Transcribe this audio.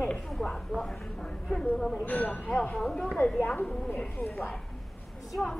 美术馆和顺德美术馆，还有杭州的良渚美术馆。希望。